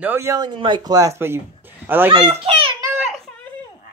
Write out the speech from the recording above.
No yelling in my class, but you. I like how you. I don't care. No.